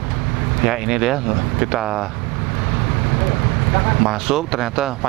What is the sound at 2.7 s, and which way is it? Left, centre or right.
Vehicle, centre.